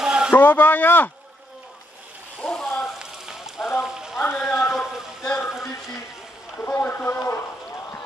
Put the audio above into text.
Kom op, Anja! En dan Anja Jacobs op die derde positie, gevolgd door...